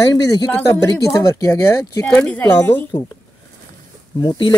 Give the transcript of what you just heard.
Design भी देखिए कितना प्लाजो में भी बहुत बारीकी से वर्क किया गया है। चिकन प्यारा डिज़ाइन है जी। प्लाजो सूट मोती।